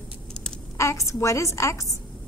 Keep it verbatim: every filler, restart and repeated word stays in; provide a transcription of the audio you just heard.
X, what is x?